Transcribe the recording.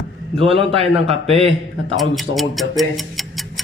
Gawa lang tayo ng kape. At ako gusto ko magkape.